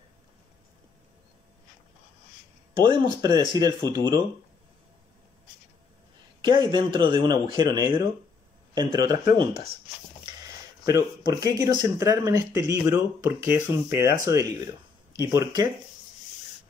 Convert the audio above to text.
¿Podemos predecir el futuro? ¿Qué hay dentro de un agujero negro? Entre otras preguntas. Pero, ¿por qué quiero centrarme en este libro? Porque es un pedazo de libro. ¿Y por qué?